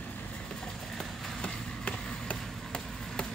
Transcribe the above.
(no speech)